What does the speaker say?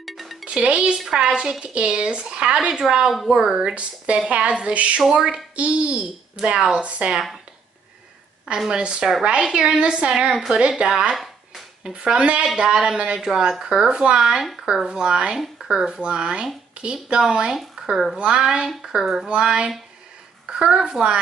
Today's project is how to draw words that have the short E vowel sound. I'm going to start right here in the center and put a dot. And from that dot, I'm going to draw a curved line, curved line, curved line, keep going, curved line, curved line, curved line.